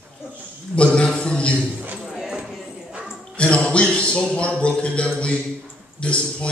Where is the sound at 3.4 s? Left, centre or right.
Left.